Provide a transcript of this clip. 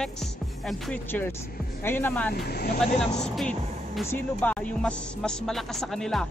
Specs and features. Ngayon naman, yung kanilang speed, kung sino ba yung mas malakas sa kanila.